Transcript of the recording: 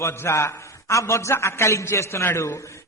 బొజ్జ, ఆ బొజ్జ అక్కలించేస్తున్నాడు.